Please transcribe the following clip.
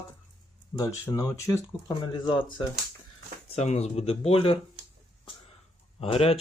Далі на очистку каналізація. Це в нас буде бойлер. Гаряча.